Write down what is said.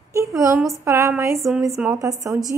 E vamos para mais uma esmaltação de